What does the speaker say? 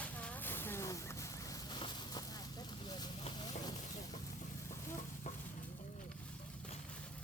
ค่ะ ได้แป๊บเดียวเลยนะ